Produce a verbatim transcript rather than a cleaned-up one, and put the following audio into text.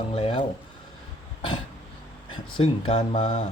งแล้ว ซึ่งการมา